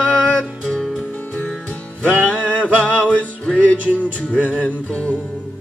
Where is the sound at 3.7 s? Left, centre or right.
Left.